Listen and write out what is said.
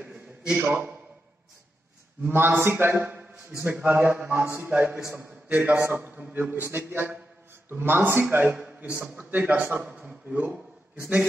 एक और मानसिक आयु, इसमें कहा गया मानसिक आयु के संप्रत्यय का सर्वप्रथम प्रयोग किसने किया है? तो मानसिक आयु के संप्रत्यय का सर्वप्रथम प्रयोग किसने किया?